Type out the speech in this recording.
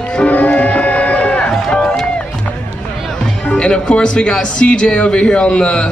And of course, we got CJ over here on the